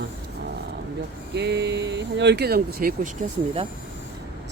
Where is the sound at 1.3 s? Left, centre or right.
Right.